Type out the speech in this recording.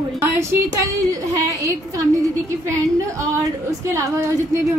शीतल है एक कामनी दीदी की फ्रेंड, और उसके अलावा जितने भी।